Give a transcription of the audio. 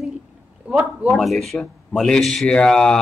What? Malaysia. Malaysia.